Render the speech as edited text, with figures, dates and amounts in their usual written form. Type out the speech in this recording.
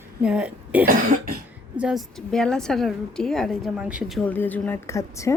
Just বেলা ছাড়া রুটি আর এই যে মাংসের ঝোল দিয়ে জুনায়েদ খাচ্ছে।